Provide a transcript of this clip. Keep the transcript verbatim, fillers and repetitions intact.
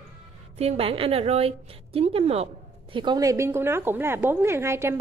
Phiên bản Android chín chấm một. Thì con này pin của nó cũng là bốn nghìn hai trăm.